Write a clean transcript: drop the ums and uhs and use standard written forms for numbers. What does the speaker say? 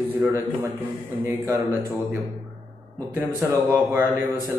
ഇതിലൂടെയും മറ്റും ഉന്നയിക്കാറുള്ള ചോദ്യം, മുത്തുനബി സല്ലല്ലാഹു അലൈഹി വസല്ലം.